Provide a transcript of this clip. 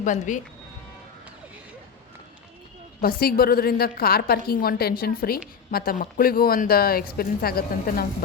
ಬಂದ್ವಿ. ಬಸ್ಸಿಗೆ ಬರೋದ್ರಿಂದ ಕಾರ್ ಪಾರ್ಕಿಂಗ್ ಒಂದು ಟೆನ್ಷನ್ ಫ್ರೀ, ಮತ್ತು ಮಕ್ಕಳಿಗೂ ಒಂದು ಎಕ್ಸ್ಪೀರಿಯನ್ಸ್ ಆಗತ್ತಂತ ನಾವು.